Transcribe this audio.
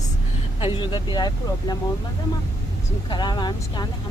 Hani şurada bir ay problem olmaz ama şimdi karar vermişken de.